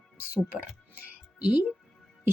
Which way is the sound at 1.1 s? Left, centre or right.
Right.